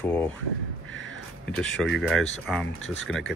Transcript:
Cool. Let me just show you guys. I'm just gonna get